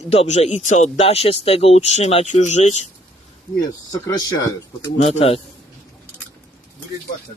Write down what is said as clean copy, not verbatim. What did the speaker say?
Dobrze, i co, da się z tego utrzymać już żyć? Нет, сокращаешь, потому что No tak.